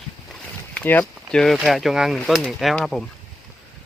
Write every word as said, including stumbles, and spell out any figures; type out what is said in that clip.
นี่ครับเจอพญาจงอางหนึ่งต้นอีกแล้วครับผม